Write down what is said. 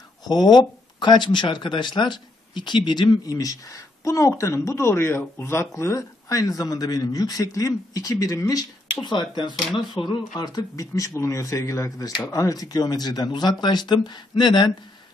Hop, kaçmış arkadaşlar? 2 birim imiş. Bu noktanın bu doğruya uzaklığı aynı zamanda benim yüksekliğim 2 birimmiş. Bu saatten sonra soru artık bitmiş bulunuyor sevgili arkadaşlar. Analitik geometriden uzaklaştım. Neden?